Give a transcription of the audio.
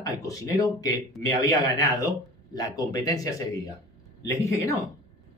Al cocinero que me había ganado la competencia ese día. Les dije que no.